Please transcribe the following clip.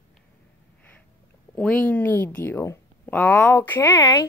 We need you. Well, okay.